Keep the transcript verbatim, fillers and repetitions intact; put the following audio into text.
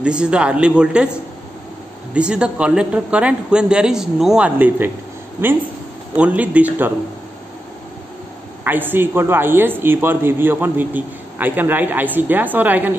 This is the early voltage. This is the collector current when there is no early effect, means only this term I C equal to I S e power V B upon V T. I can write I C dash or I can.